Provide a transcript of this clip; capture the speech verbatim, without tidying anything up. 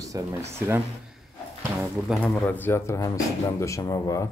Göstərmək istəyirəm. Burada həm radiator, həm isidilən döşəmə var.